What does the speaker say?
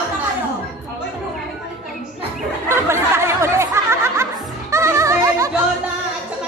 Balik tayo ulit. Sister Jonah at saka